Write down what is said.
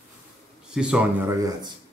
Si sogna, ragazzi.